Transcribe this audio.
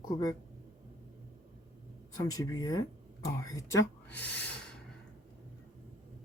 932에 알겠죠?